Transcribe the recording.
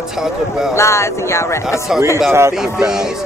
Talk about lies and y'all rap. I talk about fifis.